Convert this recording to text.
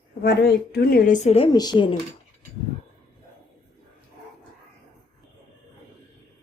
আবারও একটু নেড়ে চেড়ে মিশিয়ে নেব।